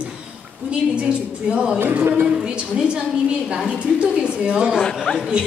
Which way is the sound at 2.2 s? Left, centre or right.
Centre.